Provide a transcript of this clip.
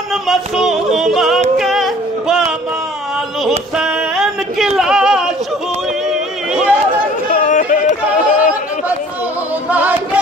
मासूमा के पामाल हुसैन की लाश हुई।